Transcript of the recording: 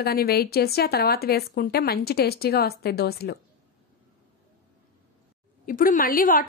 కానీ వెయిట్ చేసి ఆ తర్వాత వేసుకుంటే మంచి టేస్టీగా వస్తాయి దోశలు. ఇప్పుడు మళ్ళీ వాటర్.